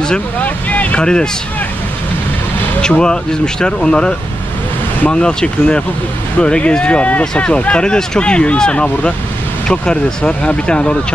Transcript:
Bizim karides. Çubuğa dizmişler. Onları mangal şeklinde yapıp böyle gezdiriyorlar. Burada satıyorlar. Karides çok yiyor insan ha burada. Çok karides var. Ha, bir tane de orada.